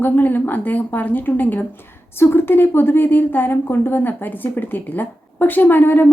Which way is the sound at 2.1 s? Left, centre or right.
Left.